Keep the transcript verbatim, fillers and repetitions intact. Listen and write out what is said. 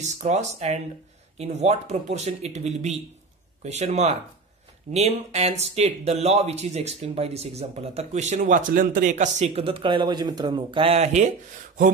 Cross and in what proportion it will be? Question mark. Name and state the law which is explained by this example. आता question वाचल्यानंतर एका सेकंदात कळायला पाहिजे मित्रांनो, काय आहे.